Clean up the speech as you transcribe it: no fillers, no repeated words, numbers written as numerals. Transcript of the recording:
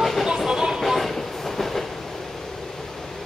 下がります。